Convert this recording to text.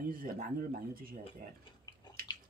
많이 드세요. 마늘을 많이 드셔야 돼.